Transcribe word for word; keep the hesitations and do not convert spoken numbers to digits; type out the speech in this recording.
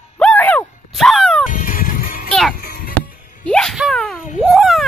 Mario! Charge! Yeah! Yeah!